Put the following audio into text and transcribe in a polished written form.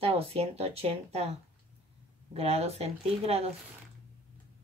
O 180 grados centígrados.